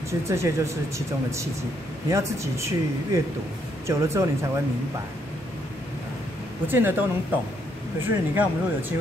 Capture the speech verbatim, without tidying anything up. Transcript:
其实这些就是其中的契机，你要自己去阅读，久了之后你才会明白，不见得都能懂。可是你看，我们如果有机会。